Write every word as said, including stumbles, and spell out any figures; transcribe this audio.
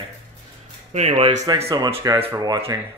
But anyways, thanks so much guys for watching.